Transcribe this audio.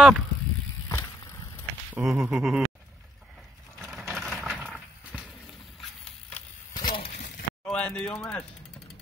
Op. Oeh. Oh, en de jongens.